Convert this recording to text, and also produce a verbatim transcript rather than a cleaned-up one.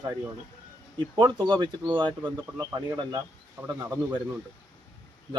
കാര്യമാണ്. ഇപ്പോൾ തുക വെച്ചിട്ടുള്ളതായിട്ട് ബന്ധപ്പെട്ടുള്ള പണികളെല്ലാം അവിടെ നടന്നു വരുന്നുണ്ട്.